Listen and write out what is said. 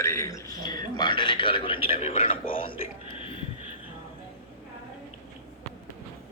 మాండలికాల గురించిన వివరణ బాగుంది.